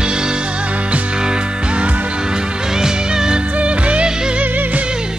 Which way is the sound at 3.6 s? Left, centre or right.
Right.